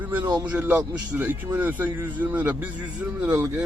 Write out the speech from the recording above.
Bir menü olmuş 50-60 lira. İki menü yesen 120 lira. Biz 120 liralık.